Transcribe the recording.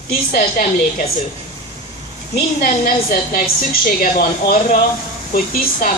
Tisztelt emlékezők! Minden nemzetnek szüksége van arra, hogy tisztában